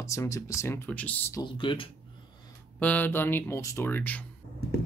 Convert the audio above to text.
70%, which is still good, but I need more storage.